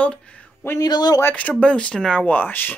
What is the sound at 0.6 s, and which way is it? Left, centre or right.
Speech, left.